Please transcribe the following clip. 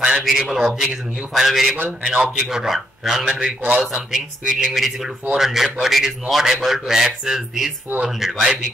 Final variable object is a new final variable and object.run. Run method will call something, speed limit is equal to 400, but it is not able to access this 400. Why?